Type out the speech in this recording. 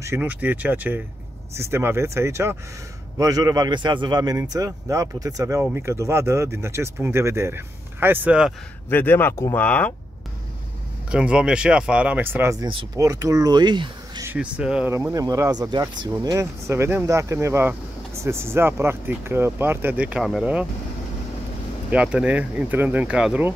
Și nu știe ceea ce sistem aveți aici, vă înjură, vă agresează, vă amenință, da? Puteți avea o mică dovadă din acest punct de vedere. Hai să vedem acum, când vom ieși afară, am extras din suportul lui și să rămânem în raza de acțiune, să vedem dacă ne va sesiza practic partea de cameră. Iată-ne, intrând în cadru.